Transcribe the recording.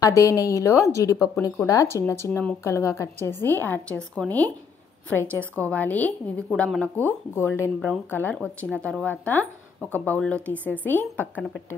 అదే నెయ్యిలో జీడిపప్పుని కూడా చిన్న చిన్న ముక్కలుగా కట్ చేసి యాడ్ చేసుకొని ఫ్రై చేసుకోవాలి. ఇవి కూడా మనకు golden brown colour వచ్చిన తర్వాత ఒక బౌల్లో తీసేసి పక్కన పెట్టే.